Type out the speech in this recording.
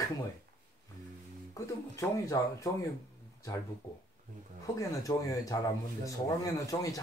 그도 뭐 종이 잘 붙고 그러니까요. 흙에는 종이 잘 안 붙는데 소강에는 종이.